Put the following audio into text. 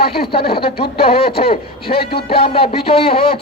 পাকিস্তানের সাথে যুদ্ধ হয়েছে, সেই যুদ্ধে আমরা বিজয়ী হয়েছি।